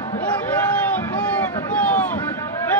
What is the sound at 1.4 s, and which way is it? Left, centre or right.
Boat, centre.